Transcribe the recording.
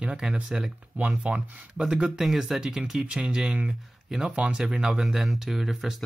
kind of select one font. But the good thing is that you can keep changing, fonts every now and then to refresh the